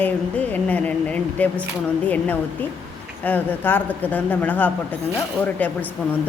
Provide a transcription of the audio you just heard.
வந்து எண்ணெய் 2 table spoon வந்து எண்ணெய் ஊற்றி காரத்துக்கு தகுந்த மிளகா போட்டுக்கோங்க. 1 டேபிள் ஸ்பூன் வந்து.